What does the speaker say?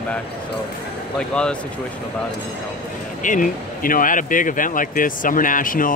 Back. So, like a lot of situational batting help. In, you know, at a big event like this, Summernationals,